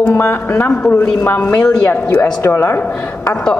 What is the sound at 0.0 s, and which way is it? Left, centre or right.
A woman's voice, left.